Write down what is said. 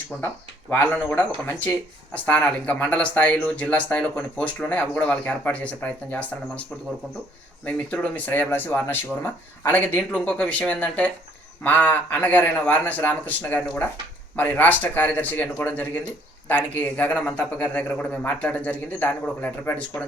తీసుకుంటాం. వాళ్ళను కూడా ఒక మంచి స్థానాలు, ఇంకా మండల స్థాయిలో జిల్లా స్థాయిలో కొన్ని పోస్టులు ఉన్నాయి, అవి కూడా వాళ్ళకి ఏర్పాటు చేసే ప్రయత్నం చేస్తారని మనస్ఫూర్తి కోరుకుంటూ మీ మిత్రుడు మీ శ్రేయభిలాషి వారణాసి వర్మ. అలాగే దీంట్లో ఇంకొక విషయం ఏంటంటే మా అన్నగారైన వారణాసి రామకృష్ణ గారిని కూడా మరి రాష్ట్ర కార్యదర్శిగా ఎన్నుకోవడం జరిగింది. దానికి గగన మంతప్ప గారి దగ్గర కూడా మేము మాట్లాడడం జరిగింది. దాన్ని కూడా ఒక లెటర్ ప్యాడ్ తీసుకోవడం.